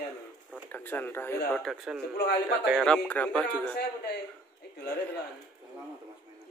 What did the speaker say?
Production, Rahayu Production. Ada terop, gerabah juga. Dolarnya tekan. Lama tuh, Mas, mainan.